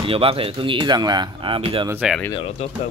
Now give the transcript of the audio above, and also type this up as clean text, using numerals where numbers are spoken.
Nhiều bác thì cứ nghĩ rằng là bây giờ nó rẻ thì liệu nó tốt không?